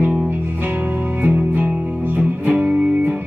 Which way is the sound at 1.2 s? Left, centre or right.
Right.